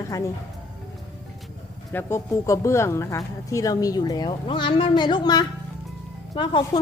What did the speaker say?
นะคะนี่ แล้วก็ปูกระเบื้องนะคะ ที่เรามีอยู่แล้ว น้องอันมาแม่ลูกมา มาขอบคุณ